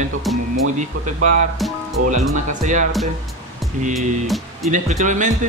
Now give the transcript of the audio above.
Como Muy Discotech Bar o La Luna Casa y Arte, y inexplicablemente.